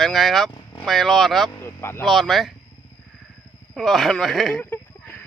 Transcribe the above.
เป็นไงครับ ไม่รอดครับ รอดไหม รอดไหม?